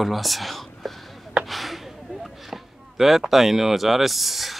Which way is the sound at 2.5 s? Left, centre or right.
Centre.